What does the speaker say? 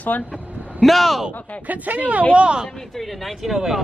One? No! Okay. Continue along. 1873 to 1908.